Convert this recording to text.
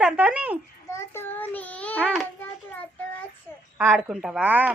దాంతోని ఆడుకుంటావా?